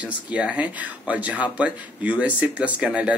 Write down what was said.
किया है और जहां पर यूएसए प्लस कनाडा।